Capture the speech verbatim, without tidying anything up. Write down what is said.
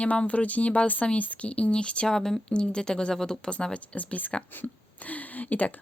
Nie mam w rodzinie balsamistki i nie chciałabym nigdy tego zawodu poznawać z bliska. I tak.